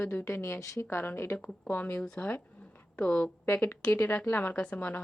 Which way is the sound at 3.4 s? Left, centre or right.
Left.